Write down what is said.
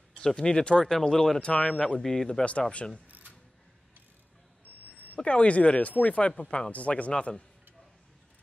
So if you need to torque them a little at a time, that would be the best option. Look how easy that is, 45 pounds. It's like it's nothing.